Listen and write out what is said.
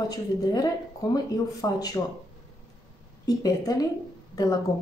Faccio vedere come io faccio i petali della gomma.